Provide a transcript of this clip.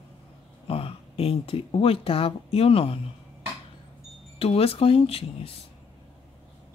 Ó, entre o oitavo e o nono. Duas correntinhas.